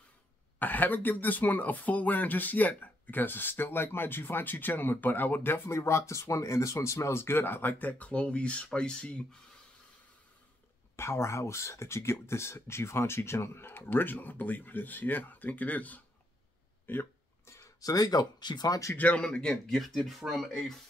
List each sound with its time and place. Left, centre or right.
0.6 s speech: left
5.7 s speech: left; by 9.4 s centre
11.0 s speech: left
17.6 s a sound: left
18.7 s speech: left
18.9 s speech: left
20.1 s speech: centre